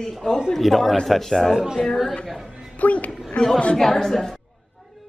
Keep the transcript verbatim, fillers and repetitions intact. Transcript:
You don't want to touch that. Point.